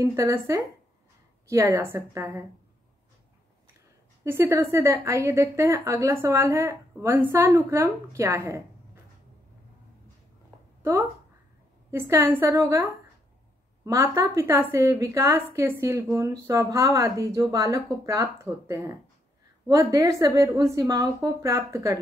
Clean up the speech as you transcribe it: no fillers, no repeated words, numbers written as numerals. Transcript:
तरह से किया जा सकता है। इसी तरह से आइए देखते हैं अगला सवाल है, वंशानुक्रम क्या है? तो इसका आंसर होगा माता पिता से विकास के शील गुण, स्वभाव आदि जो बालक को प्राप्त होते हैं वह देर सबेर उन सीमाओं को प्राप्त कर।